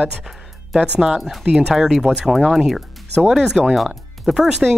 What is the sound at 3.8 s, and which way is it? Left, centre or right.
Speech, centre.